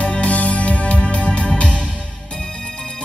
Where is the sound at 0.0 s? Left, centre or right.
Left.